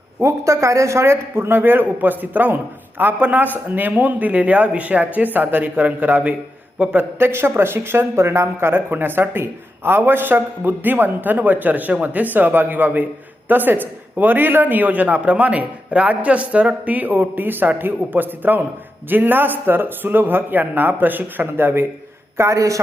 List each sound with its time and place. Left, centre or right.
0.2 s a man's voice: right
22.4 s a man's voice: right